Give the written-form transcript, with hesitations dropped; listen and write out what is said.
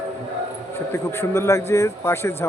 সত্যি খুব সুন্দর লাগছে। পাশে।